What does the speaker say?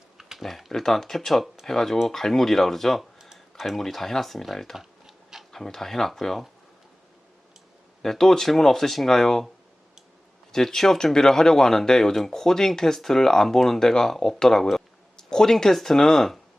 네, 일단 캡처 해가지고 갈무리라 그러죠. 갈무리 다 해놨습니다. 일단 갈무리 다 해놨고요. 네, 또 질문 없으신가요? 이제 취업 준비를 하려고 하는데 요즘 코딩 테스트를 안 보는 데가 없더라고요. 코딩 테스트는